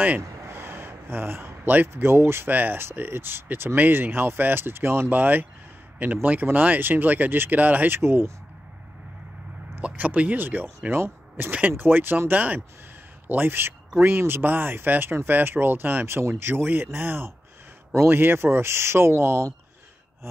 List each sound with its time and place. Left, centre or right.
0.4 s a sound: right
2.5 s speech: right
5.1 s speech: right
9.8 s a man's voice: right